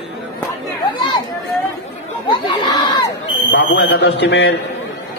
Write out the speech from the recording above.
বাবু একাদশ টিমের।